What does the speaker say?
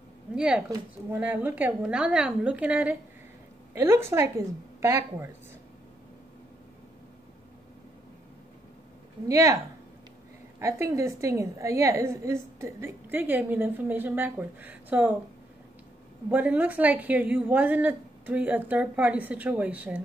Yeah, because when I look at, now that I'm looking at it, it looks like it's backwards. Yeah. I think this thing is, yeah, they gave me the information backwards. So, what it looks like here, you was in a third party situation.